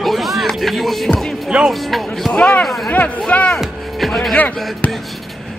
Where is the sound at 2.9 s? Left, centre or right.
Left.